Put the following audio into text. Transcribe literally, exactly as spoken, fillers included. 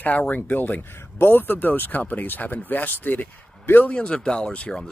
Towering building. Both of those companies have invested billions of dollars here on the